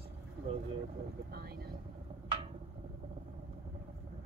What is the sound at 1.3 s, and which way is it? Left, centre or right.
Speech, right.